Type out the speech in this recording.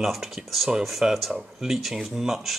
Enough to keep the soil fertile, leaching is much